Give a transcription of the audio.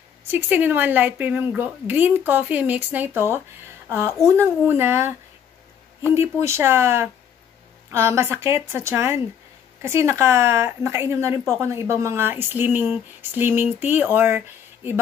16-in-1 Light Premium Green Coffee Mix na ito, unang-una, hindi po siya masakit sa tiyan. Kasi nakainom na rin po ako ng ibang mga slimming tea or